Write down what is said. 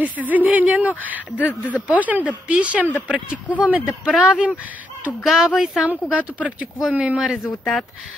С извинение, но да започнем да пишем, да практикуваме, да правим, тогава и само когато практикуваме има резултат.